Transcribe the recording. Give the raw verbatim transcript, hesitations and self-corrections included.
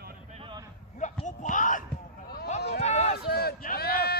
Kom nu, mand! Ja!